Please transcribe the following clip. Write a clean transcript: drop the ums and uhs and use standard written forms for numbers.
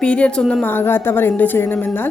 periods ഒന്നും ആകാത്തവർ എന്തു ചെയ്യണമെന്നാൽ,